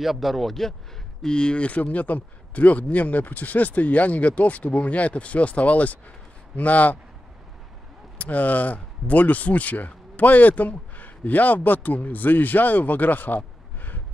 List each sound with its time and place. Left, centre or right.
0.0 s speech: centre
1.2 s speech: left
8.2 s speech: left
13.7 s a sound: left